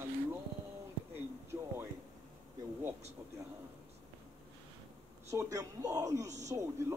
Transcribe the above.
Long enjoy the works of their hands. So the more you sow, the